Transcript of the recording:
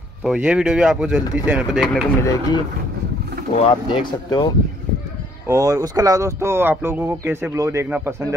तो ये वीडियो भी आपको जल्दी चैनल पर देखने को मिलेगी, तो आप देख सकते हो। और उसके अलावा दोस्तों आप लोगों को कैसे ब्लॉग देखना पसंद है।